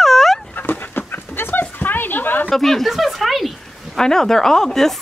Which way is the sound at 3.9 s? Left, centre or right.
Centre.